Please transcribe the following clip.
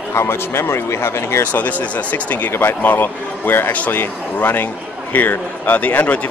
How much memory we have in here. So this is a 16 gigabyte model we're actually running here. The Android